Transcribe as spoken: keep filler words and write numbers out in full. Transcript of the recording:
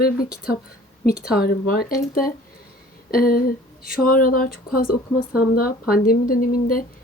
Bir kitap miktarım var evde. Ee, şu aralar çok fazla okumasam da pandemi döneminde.